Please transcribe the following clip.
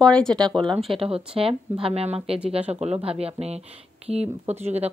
পরে যেটা করলাম সেটা হচ্ছে ভাবি আমাকে জিজ্ঞাসা করলো, ভাবি আপনি কি প্রতিযোগিতা